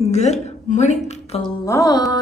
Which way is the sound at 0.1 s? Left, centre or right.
Left.